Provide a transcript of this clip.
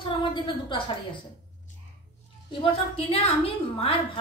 আমার জন্য দুটো শাড়ি আছে। এবছর কিনে আমি মায়ের।